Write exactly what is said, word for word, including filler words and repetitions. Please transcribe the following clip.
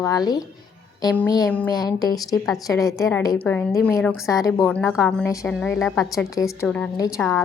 Yummy yummy and tasty పచ్చడి అయితే ready అయిపోయింది. మీరు ఒకసారి బోండా కాంబినేషన్లో ఇలా పచ్చడి చేసి చూడండి, చాలా.